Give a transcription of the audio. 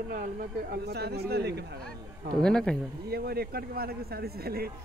तो उहे ना कही। ये एगो रिकॉर्ड के बात है कि शादी से पहले।